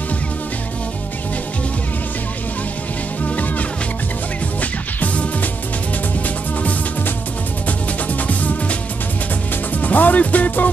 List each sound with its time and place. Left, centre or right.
4.6 s music: left
7.6 s music: left
9.8 s music: left